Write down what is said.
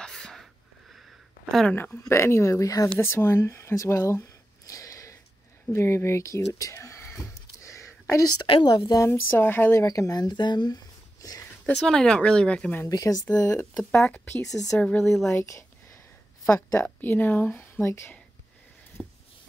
I don't know. But anyway, we have this one as well. Very, very cute. I love them, so I highly recommend them. This one I don't really recommend because the back pieces are really like fucked up, you know? Like,